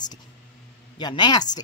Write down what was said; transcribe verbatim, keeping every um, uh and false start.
You're nasty.